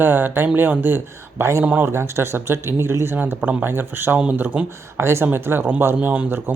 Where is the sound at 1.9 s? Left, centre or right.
Right.